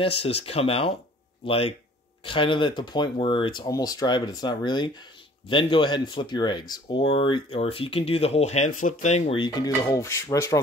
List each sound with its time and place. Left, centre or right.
0.0 s speech: left